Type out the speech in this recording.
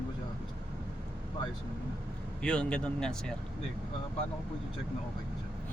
Ko siya, paayos mo muna. Yun, ganun nga, sir. Hindi, paano ko po i-check na okay na siya?